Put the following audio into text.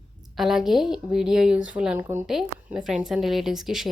అలాగే video useful అనుకుంటే మీ friends and రిలేటివ్స్కి షేర్.